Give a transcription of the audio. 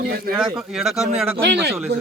येडा करून येडा करून बसवले.